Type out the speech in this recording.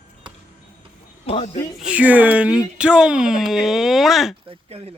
എന്റെ മോനെ.